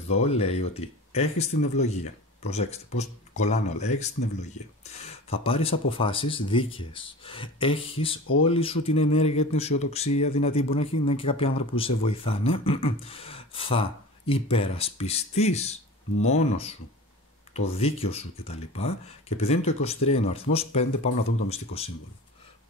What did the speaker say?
Εδώ λέει ότι έχεις την ευλογία. Προσέξτε πώς κολλάνε όλα. Έχεις την ευλογία. Θα πάρεις αποφάσεις δίκαιες. Έχεις όλη σου την ενέργεια, την αισιοδοξία δυνατή. Μπορεί να είναι και κάποιοι άνθρωποι που σε βοηθάνε. Θα υπερασπιστείς μόνος σου το δίκαιο σου κτλ. Και επειδή είναι το 23, είναι ο αριθμός 5, πάμε να δούμε το μυστικό σύμβολο.